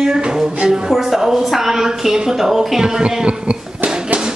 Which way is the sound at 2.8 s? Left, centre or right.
Right.